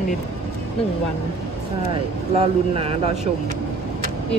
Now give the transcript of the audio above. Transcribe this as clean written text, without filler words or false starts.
นิด 1 วัน ใช่ รอลุ้นนะ รอชม